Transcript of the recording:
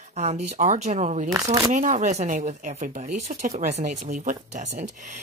These are general readings, so it may not resonate with everybody. So take what resonates, leave what doesn't.